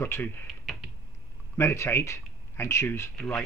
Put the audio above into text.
Got to meditate and choose the right.